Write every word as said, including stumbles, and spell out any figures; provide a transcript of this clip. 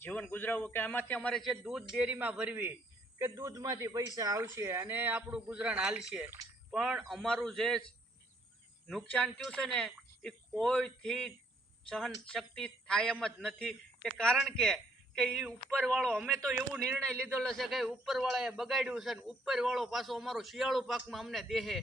જીવન ગુજરાવવું કે એમાંથી અમારે જે દૂધ ડેરીમાં ભરવી કે દૂધમાંથી પૈસા આવશે અને આપણું ગુજરાન હાલશે. પણ અમારું જે નુકસાન થયું છે ને એ કોઈથી સહન શક્તિ થાય એમ જ નથી, કે કારણ કે કે એ ઉપરવાળો, અમે તો એવું નિર્ણય લીધેલો છે કે ઉપરવાળાએ બગાડ્યું છે ને ઉપરવાળો પાછો અમારો શિયાળુ પાકમાં અમને દેહે.